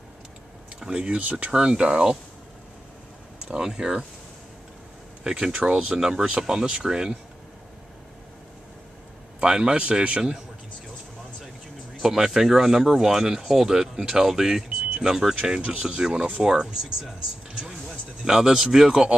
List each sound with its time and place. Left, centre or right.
0.7 s a man's voice: centre
3.4 s speech: centre
5.2 s speech: centre
9.4 s a man's voice: centre
12.0 s speech: centre
15.5 s a man's voice: right